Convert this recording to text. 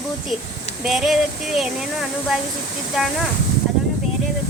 ಅನುಭೂತಿ. ಬೇರೆ ವ್ಯಕ್ತಿಯು ಏನೇನು ಅನುಭವಿಸುತ್ತಿದ್ದಾನೋ ಅದನ್ನು ಬೇರೆ.